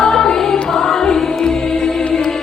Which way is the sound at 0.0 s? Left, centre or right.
Centre.